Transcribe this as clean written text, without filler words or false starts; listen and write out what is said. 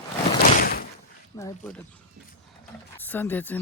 नाही पडत. संध्याचं.